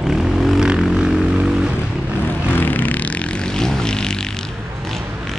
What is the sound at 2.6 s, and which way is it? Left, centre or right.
Vehicle, left.